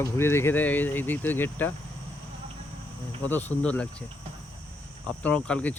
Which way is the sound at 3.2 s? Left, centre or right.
Centre.